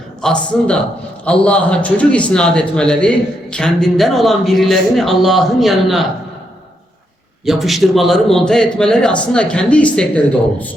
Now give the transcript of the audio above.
Aslında Allah'a çocuk isnat etmeleri, kendinden olan birilerini Allah'ın yanına yapıştırmaları, monte etmeleri aslında kendi istekleri doğrultusunda.